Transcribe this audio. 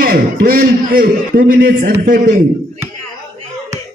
12-8, 2 minutes and 48.